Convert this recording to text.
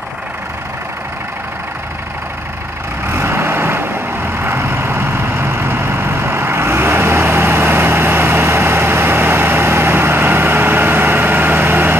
(no speech)